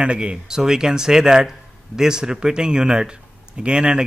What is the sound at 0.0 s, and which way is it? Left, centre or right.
A man's voice, right.